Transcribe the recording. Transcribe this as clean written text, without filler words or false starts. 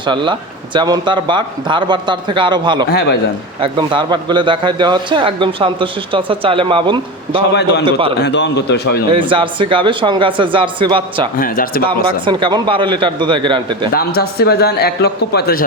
মাশাআল্লাহ, যেমন তার বাট, ধার বাট তার থেকে আরো ভালো। হ্যাঁ ভাইজান। একদম ধার বাট গুলো দেখাই দেওয়া হচ্ছে, একদম শান্তশিষ্ট আছে, চাইলে মা বোন দহন সবাই দহন করতে পারবে। হ্যাঁ, দহন করতে পারবে, সবাই দহন করতে। এই জার্সি গাভীর সঙ্গে আছে জার্সি বাচ্চা। হ্যাঁ, জার্সি বাচ্চা। দাম রাখছেন কেমন? 12 লিটার দুধের গ্যারান্টিতে। দাম চাচ্ছি ভাইজান 1,45,000।